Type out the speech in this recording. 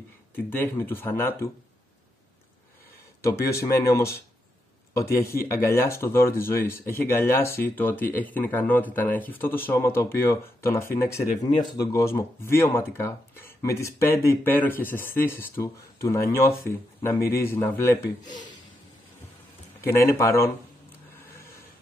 την τέχνη του θανάτου, το οποίο σημαίνει όμως ότι έχει αγκαλιάσει το δώρο της ζωής, έχει αγκαλιάσει το ότι έχει την ικανότητα να έχει αυτό το σώμα το οποίο τον αφήνει να εξερευνεί αυτόν τον κόσμο βιωματικά, με τις πέντε υπέροχες αισθήσεις του, του να νιώθει, να μυρίζει, να βλέπει και να είναι παρόν.